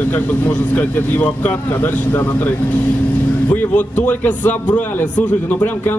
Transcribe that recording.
Как бы можно сказать, это его обкатка, а дальше, да, на трек. Вы его только собрали. Слушайте, ну прям.